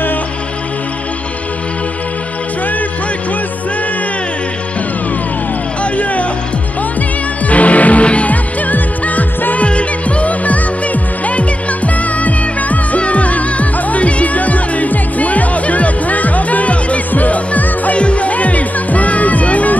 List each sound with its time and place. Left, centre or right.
7.4 s music: left
9.7 s music: left